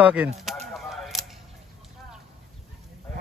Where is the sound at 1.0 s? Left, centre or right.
Centre.